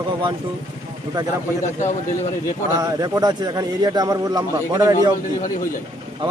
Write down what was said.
1, 2 দুটা গ্রাম পঞ্চায়েত আছে। Delivery record হ্যাঁ, রেকর্ড আছে। এখানে এরিয়াটা আমার বহুত লম্বা, বর্ডার এরিয়া অবধি। ডেলিভারি হয়ে যায়।